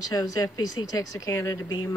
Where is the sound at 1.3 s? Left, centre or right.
Left.